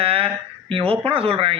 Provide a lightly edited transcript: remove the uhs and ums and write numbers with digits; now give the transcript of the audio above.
நீங்கள் ஓப்பனாக சொல்கிறேன்.